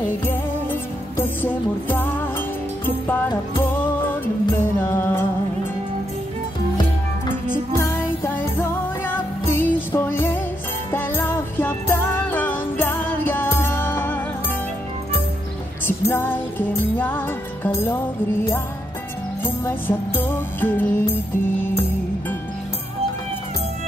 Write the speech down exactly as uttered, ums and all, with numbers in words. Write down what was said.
Τόσο έμορφα και παραπονεμένα. Ξυπνάει τα εδόρια απ' τις φωλιές, τα ελάφια απ' τα λαγκάρια. Ξυπνάει και μια καλόγρια που μέσα απ' το κελί της.